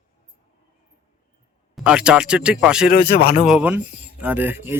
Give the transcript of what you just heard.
আর চার্চের ঠিক পাশেই রয়েছে ভানু ভবন। আর এই